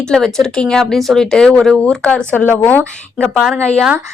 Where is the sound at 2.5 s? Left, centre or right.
Left.